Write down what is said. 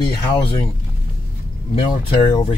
Be housing military over